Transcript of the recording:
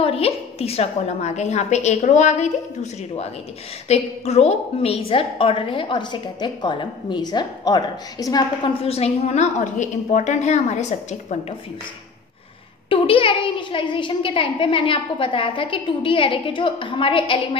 और ये तीसरा कॉलम आ गया। यहाँ पे एक रो आ गई थी, दूसरी रो आ गई थी। तो एक रो मेजर ऑर्डर है और इसे कहते हैं column major order. इसमें आपको कंफ्यूज नहीं होना और ये इंपॉर्टेंट है हमारे subject point of view से। 2D array initialisation के टाइम पे मैंने आपको बताया था कि 2D array के जो हमारे एलिमेंट